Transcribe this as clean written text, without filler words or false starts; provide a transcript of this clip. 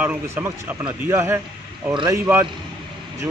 के समक्ष अपना दिया है। और रही बात जो